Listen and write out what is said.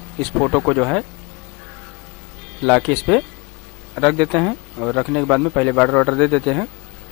इस फोटो को जो है ला के इस पर रख देते हैं और रखने के बाद में पहले बॉर्डर वार्डर दे देते हैं।